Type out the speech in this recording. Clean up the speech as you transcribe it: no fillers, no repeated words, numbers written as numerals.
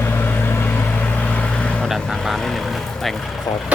ก็ดันทางปาล์มนิดนึงแต่งขอบ